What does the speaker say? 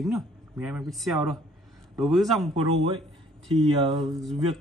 Rồi, 12 megapixel thôi. Đối với dòng Pro ấy thì việc.